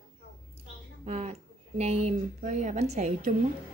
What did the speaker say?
Nem với bánh xèo chung á.